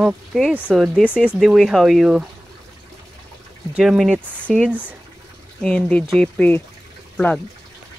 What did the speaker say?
Okay, so this is the way how you germinate seeds in the JP plug.